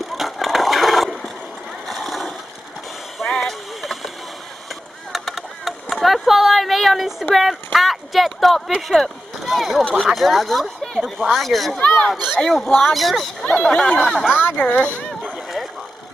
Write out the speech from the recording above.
Go follow me on Instagram at jet.bishop. Are you a vlogger? He's a vlogger. Are you a vlogger? He's a vlogger.